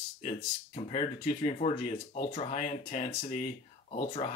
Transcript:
It's compared to 2, 3, and 4G, it's ultra high intensity, ultra